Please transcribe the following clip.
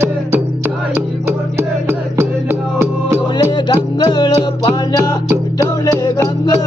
ठेवले गंगळ पाण्या, ठेवले गंगळ.